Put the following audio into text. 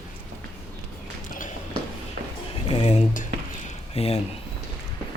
And ayan.